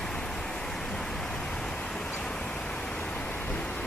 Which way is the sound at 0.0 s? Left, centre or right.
Centre.